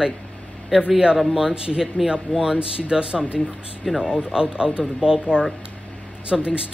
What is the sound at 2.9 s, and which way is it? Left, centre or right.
Speech, right.